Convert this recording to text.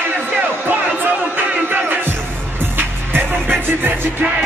Let's go. 1, 2, 3, go. And them bitches that you can't.